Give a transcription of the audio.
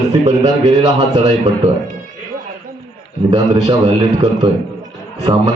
Jersey परिधान केलेला हा चढाई पट्टू आहे. निदान रेषा व्हॅलिडेट करतोय. सामान्य.